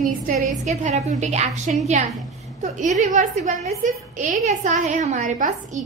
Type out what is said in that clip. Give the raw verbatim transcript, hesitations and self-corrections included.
के therapeutic action क्या है। तो इरिवर्सिबल में सिर्फ एक ऐसा है हमारे पास।